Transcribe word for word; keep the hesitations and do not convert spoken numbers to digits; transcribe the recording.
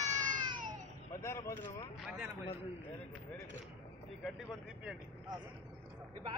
మధ్యాహ్న భోజనమా? మధ్యాహ్నం. Very good, very good. ఈ గడ్డి కొంచెం తీపియండి.